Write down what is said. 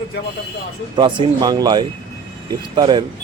প্রাচীন বাংলায় ইফতারের।